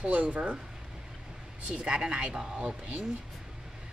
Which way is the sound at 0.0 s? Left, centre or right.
Right.